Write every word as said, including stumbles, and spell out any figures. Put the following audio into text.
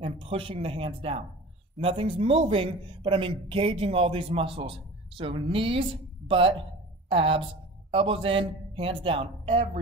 and pushing the hands down. Nothing's moving, but I'm engaging all these muscles. So knees, butt, abs, elbows in, hands down. Every